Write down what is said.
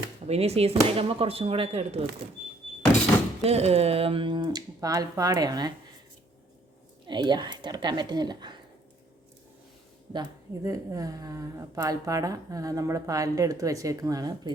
അപ്പോൾ ഇനി സീസണായി കുറച്ചും കൂടെയൊക്കെ എടുത്ത് വെക്കും. ഇത് പാൽപ്പാടയാണ്. അയ്യാ, തുറക്കാൻ പറ്റുന്നില്ല. ഇതാ ഇത് പാൽപ്പാട നമ്മൾ പാലിന്റെ എടുത്ത് വെച്ചേക്കുന്നതാണ്.